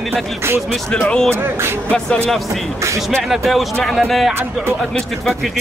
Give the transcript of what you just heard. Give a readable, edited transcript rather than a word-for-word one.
لأجل الفوز مش للعون. بسأل نفسي اشمعنى ده واشمعنى أنا، عندي عقد مش تتفك.